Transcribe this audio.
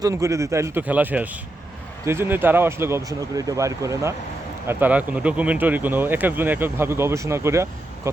করে দিই তাহলে তো খেলা শেষ। তো এই জন্যই তারাও আসলে গবেষণা করে এটা বাইর করে না। আর তারা কোনো ডকুমেন্টারি, কোনো এক একজন এক একভাবে গবেষণা করে।